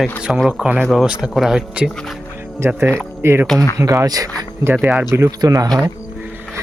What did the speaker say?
সংরক্ষণের ব্যবস্থা করা হচ্ছে, যাতে এরকম গাছ যাতে আর বিলুপ্ত না হয়।